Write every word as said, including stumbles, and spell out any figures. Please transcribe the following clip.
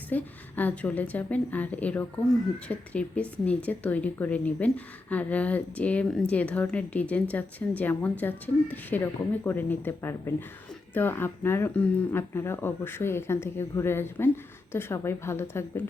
চলে যাবেন আর এরকম হচ্ছে থ্রি পিস নিজে তৈরি করে নেবেন। আর যে যে ধরনের ডিজাইন চাচ্ছেন, যেমন চাচ্ছেন সেরকমই করে নিতে পারবেন। তো আপনার আপনারা অবশ্যই এখান থেকে ঘুরে আসবেন। তো সবাই ভালো থাকবেন।